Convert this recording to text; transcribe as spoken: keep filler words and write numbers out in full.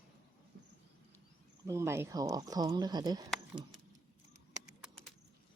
เบิ่งใบเขาออกท้องเด้อค่ะเด้อ